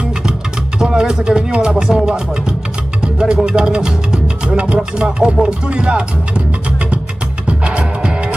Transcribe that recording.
Todas las veces que venimos la pasamos bárbaro. Espero encontrarnos en una próxima oportunidad.